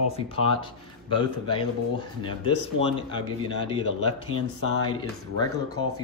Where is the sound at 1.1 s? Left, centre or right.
Centre.